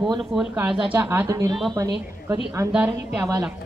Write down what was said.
खोल खोल काळजाच्या आत निर्मपणे कधी अंधारही प्यावा लागतो.